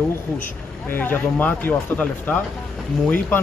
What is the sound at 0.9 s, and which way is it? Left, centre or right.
A man's voice, left.